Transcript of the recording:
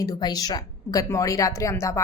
દુભાઈ છે. ગત મોડી રાત્રે અમદાવાદ.